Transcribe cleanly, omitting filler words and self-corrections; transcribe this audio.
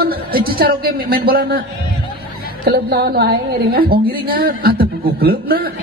Ece caroge main bolana? Klub naon wae ngiringan. Oh, ngiringan, atuh buku klubna.